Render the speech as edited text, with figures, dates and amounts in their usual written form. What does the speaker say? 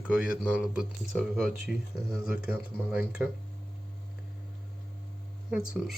Tylko jedna robotnica wychodzi, zwykle na to maleńkę. No cóż.